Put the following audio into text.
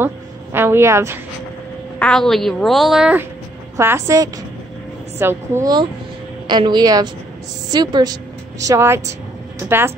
And we have Alley Roller Classic, so cool. And we have Super Shot, the